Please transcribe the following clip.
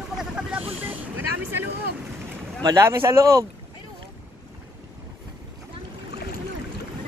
Madami sa loob. Madami sa loob.